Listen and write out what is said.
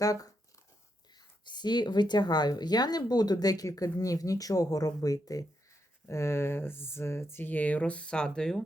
Так всі витягаю. Я не буду декілька днів нічого робити з цією розсадою.